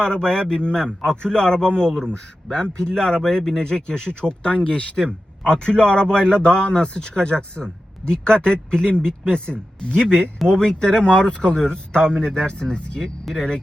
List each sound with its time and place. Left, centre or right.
0.0 s a man's voice: left
3.2 s speech: centre
3.6 s a man's voice: left
4.4 s a man's voice: left; by 13.6 s centre